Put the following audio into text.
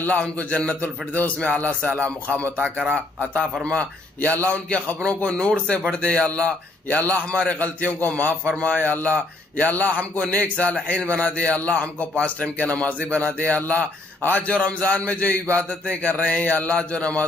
अल्लाह उनको जन्नतुल फिरदौस में आला से आला मुकाम अता फरमा। या अल्लाह उनके ख़बरों को नूर से भर दे। या अल्लाह, या अल्लाह हमारे गलतियों को माफ़ फरमा। या अल्लाह, या अल्लाह हमको नेक सालिहीन बना दे। या अल्लाह हमको पांच टाइम के नमाजी बना दे। या अल्लाह आज जो रमज़ान में जो इबादतें कर रहे हैं, या अल्लाह जो नमाज।